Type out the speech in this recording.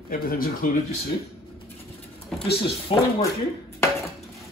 Everything's included, you see. This is fully working.